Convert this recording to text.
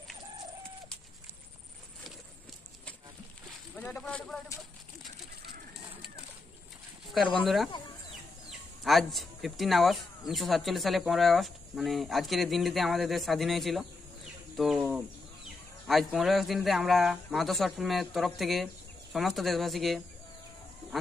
নমস্কার বন্ধুরা, আজ 15 আগস্ট 1947 সালে 15ই আগস্ট, মানে আজকের এই দিনটিতে আমাদের দেশ স্বাধীন হয়েছিল। তো আজ 15ই আগস্ট দিনটিতে আমরা মাহাতো শর্ট ফিল্মের তরফ থেকে সমস্ত দেশবাসীকে।